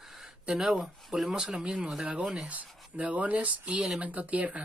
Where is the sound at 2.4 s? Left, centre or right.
Right.